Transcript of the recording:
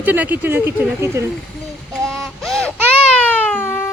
কিছু না, কিছু না, কিছু না, কিছু না।